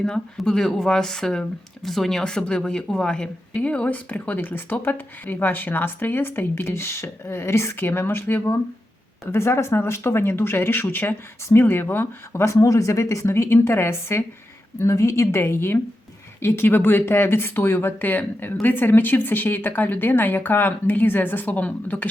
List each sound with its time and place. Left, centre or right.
0.0 s a woman's voice: centre; by 12.5 s left
12.5 s speech: left
14.8 s speech: left
15.4 s a woman's voice: left